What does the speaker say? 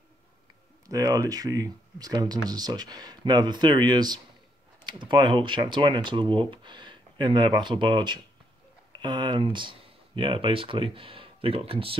They are literally skeletons as such. Now the theory is the Firehawks chapter went into the warp in their battle barge, and yeah, basically they got consumed.